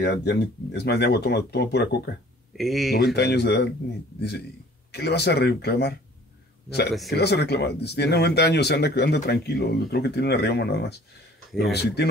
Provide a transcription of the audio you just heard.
Ya es más, ni agua toma, toma pura coca. 90 años de edad. Y dice: "¿Qué le vas a reclamar? O sea, pues ¿qué le vas a reclamar?". Dice: "Tiene 90 años, anda tranquilo, creo que tiene una reuma nada más". Pero si tiene